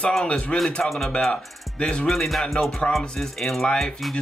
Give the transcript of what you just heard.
Song is really talking about there's really not no promises in life. You